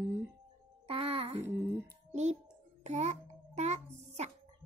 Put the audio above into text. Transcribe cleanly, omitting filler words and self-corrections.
Ta. Li ba ta sa.